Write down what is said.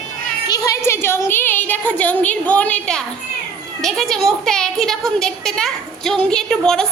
কি হয়েছে জঙ্গি? এই দেখো জঙ্গির বোন এটা, দেখেছো মুখটা একই রকম দেখতে না? জঙ্গি একটু বড়।